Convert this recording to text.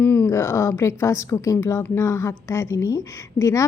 Breakfast cooking ವ್ಲಾಗ್ನ ಹಾಕ್ತಾಯಿದ್ದೀನಿ. ದಿನ.